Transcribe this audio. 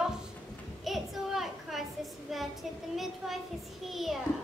It's all right, crisis averted. The midwife is here.